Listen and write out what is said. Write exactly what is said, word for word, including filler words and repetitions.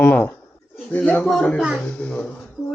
ஆமாம். இதுல போறப்பா.